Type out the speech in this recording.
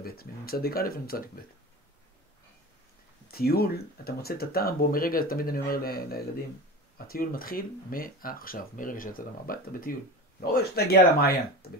מנ"צ א' לנ"צ ב'. טיול, אתה מוצא את הטעם בו מרגע, תמיד אני אומר לילדים, הטיול מתחיל מעכשיו, מרגע שיצאת מהבית, אתה בטיול. לא שתגיע למעיין, אתה בטיול.